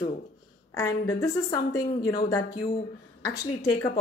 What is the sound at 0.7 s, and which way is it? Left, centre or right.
A woman's voice, centre.